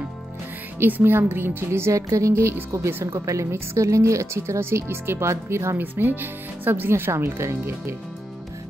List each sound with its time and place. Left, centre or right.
0.7 s speech: right
5.8 s speech: right